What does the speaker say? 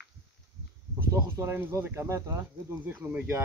Ο στόχος τώρα είναι 12 μέτρα, δεν τον δείχνουμε για